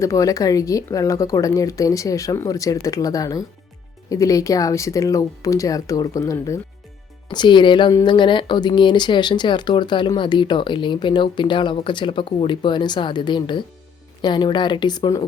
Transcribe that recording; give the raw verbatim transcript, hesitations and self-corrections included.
ഇതുപോലെ കഴുകി വെള്ളമൊക്കെ കുടഞ്ഞെടുത്തതിന് ശേഷം മുറിച്ചെടുത്തിട്ടുള്ളതാണ്. ഇതിലേക്ക് ആവശ്യത്തിനുള്ള ഉപ്പും ചേർത്ത് കൊടുക്കുന്നുണ്ട്. ചീരയിലൊന്നിങ്ങനെ ഒതുങ്ങിയതിന് ശേഷം ചേർത്ത് കൊടുത്താലും മതി കേട്ടോ, ഇല്ലെങ്കിൽ പിന്നെ ഉപ്പിന്റെ അളവൊക്കെ ചിലപ്പോൾ കൂടിപ്പോകാനും സാധ്യതയുണ്ട്. ഞാനിവിടെ അര ടീസ്പൂൺ.